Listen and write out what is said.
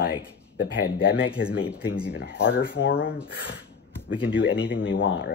Like, the pandemic has made things even harder for them. We can do anything we want, right?